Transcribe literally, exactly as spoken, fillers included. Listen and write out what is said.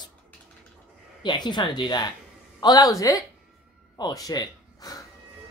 Yeah, I keep trying to do that. Oh, that was it? Oh, shit.